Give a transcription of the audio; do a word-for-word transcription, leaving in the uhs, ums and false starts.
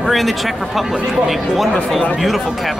We're in the Czech Republic, in the wonderful, beautiful capital.